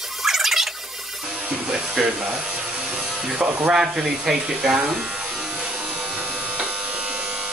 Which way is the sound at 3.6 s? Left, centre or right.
Centre.